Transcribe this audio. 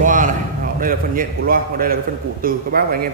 Loa này, đó, đây là phần nhện của loa, còn đây là cái phần củ từ các bác và anh em.